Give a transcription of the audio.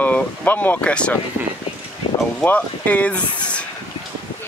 One more question. What is